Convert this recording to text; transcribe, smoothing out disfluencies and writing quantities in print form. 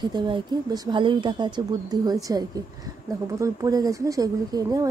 দেবে আর কি। বেশ ভালোই দেখা যাচ্ছে, বুদ্ধি হয়েছে আর কি। দেখো বোতল পড়ে গেছিলো, সেগুলিকে এনে।